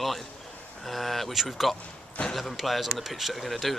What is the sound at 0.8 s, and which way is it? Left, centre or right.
Speech, centre.